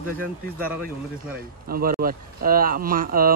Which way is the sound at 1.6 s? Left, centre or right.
Right.